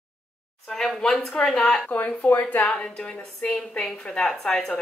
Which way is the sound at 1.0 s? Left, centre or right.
Centre.